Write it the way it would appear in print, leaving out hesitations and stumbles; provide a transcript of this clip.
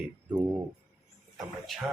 ดู ธรรมชา